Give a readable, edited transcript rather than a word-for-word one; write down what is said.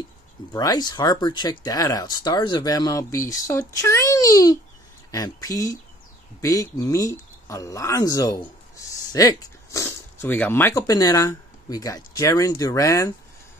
Bryce Harper, check that out. Stars of MLB, so shiny. And Pete Big Meat Alonso. Sick. So we got Michael Pineda. We got Jarren Duran.